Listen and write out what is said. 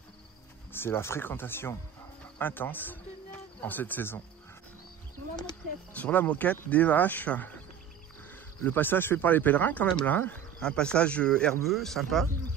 C'est la fréquentation intense en cette saison. Sur la moquette, des vaches. Le passage fait par les pèlerins quand même là, hein. Un passage herbeux, sympa.